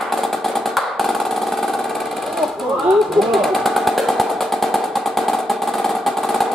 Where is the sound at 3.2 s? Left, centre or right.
Centre.